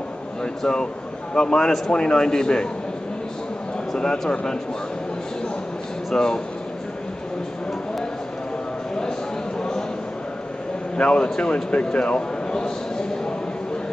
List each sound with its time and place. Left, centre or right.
0.6 s a man's voice: centre
3.9 s a man's voice: centre
6.1 s a man's voice: centre
9.6 s a sound: centre
11.0 s a man's voice: left